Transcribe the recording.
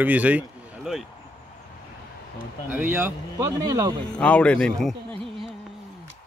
કરવી છે. આવી જાઓ. પગ નહીં લાવ ભાઈ. આવડે નહીં હું.